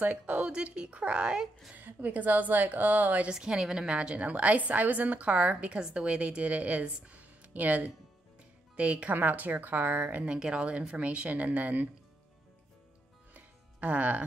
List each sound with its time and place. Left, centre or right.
0.0 s a woman's voice: right
1.8 s a woman's voice: right
3.3 s a woman's voice: centre
9.1 s a woman's voice: right
10.2 s a woman's voice: centre
13.3 s music: right